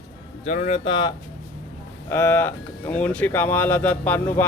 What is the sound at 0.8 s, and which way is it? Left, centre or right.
Speech, centre.